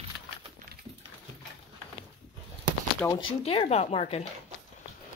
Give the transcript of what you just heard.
Don't you dare about marking.